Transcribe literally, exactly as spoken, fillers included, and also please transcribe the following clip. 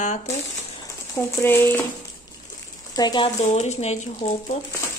Comprei pegadores, né, de roupa.